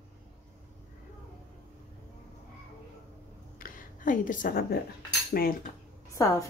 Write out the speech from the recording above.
هاي درتها غير بمعلقه صافي.